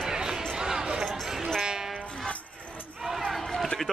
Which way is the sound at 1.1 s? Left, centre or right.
Centre.